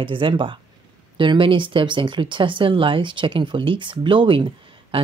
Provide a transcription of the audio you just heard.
December. The remaining steps include testing lines, checking for leaks, blowing and